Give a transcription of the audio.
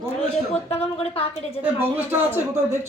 ওই যে পোত পাকামো করে পা কেটে যেতে। বগলেশটা আছে কোথাও দেখছো?